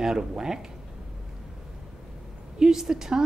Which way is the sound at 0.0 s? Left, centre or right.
Centre.